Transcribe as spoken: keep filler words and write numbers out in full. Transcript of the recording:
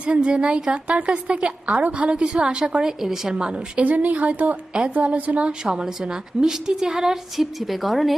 যে নায়িকা, তার কাছ থেকে আরো ভালো কিছু আশা করে এদেশের মানুষ। এজন্যই হয়তো এত আলোচনা সমালোচনা। মিষ্টি চেহারার ছিপছিপে গড়নের।